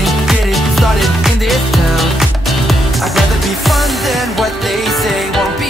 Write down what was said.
Getting started in this town. I'd rather be fun than what they say. Won't be.